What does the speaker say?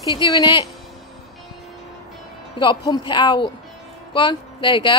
Keep doing it. You got to pump it out. Go on. There you go.